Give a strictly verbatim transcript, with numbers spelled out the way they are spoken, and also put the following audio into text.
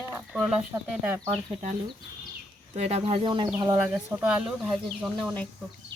করলার সাথে এটা পারফেক্ট আলু। তো এটা ভাজি অনেক ভালো লাগে, ছোট আলু ভাজির জন্য অনেক।